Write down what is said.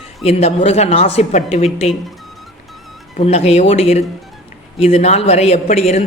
இந்த முருகன் ஆசைப்பட்டு விட்டேன். புன்னகையோடு இரு. இது நாள் வரை எப்படி.